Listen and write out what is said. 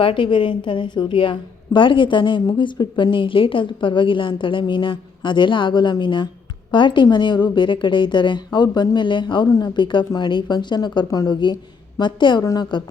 Party ಬೇರೆ ಅಂತಾನೆ ಸೂರ್ಯ. ಬಾಡಿಗೆ ತಾನೇ, ಮುಗಿಸ್ಬಿಟ್ಟು ಬನ್ನಿ, ಲೇಟ್ ಆದರೂ ಪರವಾಗಿಲ್ಲ ಅಂತಾಳೆ ಮೀನಾ. ಅದೆಲ್ಲ ಆಗೋಲ್ಲ ಮೀನಾ, ಪಾರ್ಟಿ ಮನೆಯವರು ಬೇರೆ ಕಡೆ ಇದ್ದಾರೆ, ಅವ್ರು ಬಂದಮೇಲೆ ಅವ್ರನ್ನ ಪಿಕಪ್ ಮಾಡಿ ಫಂಕ್ಷನ್ಗೆ ಕರ್ಕೊಂಡೋಗಿ ಮತ್ತೆ ಅವ್ರನ್ನ ಕರ್ಕೊಂಡು.